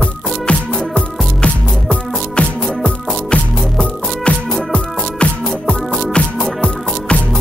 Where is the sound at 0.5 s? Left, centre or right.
Left.